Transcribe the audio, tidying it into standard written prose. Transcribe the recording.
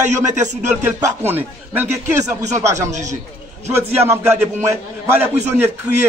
Yo mete sou do l ke l pa konnen. Men l gen 15 an prizon l pa janm jije. Jodi a m ap gade pou m wè valè prizonye k kriye.